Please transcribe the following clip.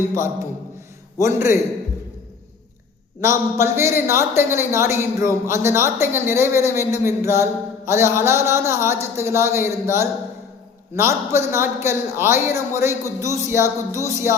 பார்ப்போம். ஒன்று, நாம் பல்வேறு நாட்டங்களை நாடுகின்றோம். அந்த நாட்டங்கள் நிறைவேற வேண்டும் என்றால் அது ஹலாலான ஹாஜத்துகளாக இருந்தால் 40 நாட்கள் 1000 முறை குத்தூசியா குத்தூசியா.